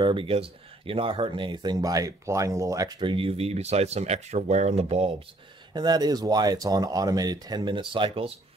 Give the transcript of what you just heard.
Because you're not hurting anything by applying a little extra UV besides some extra wear on the bulbs. And that is why it's on automated 10-minute cycles.